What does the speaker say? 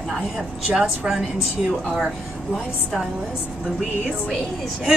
I have just run into our lifestylist, Louise,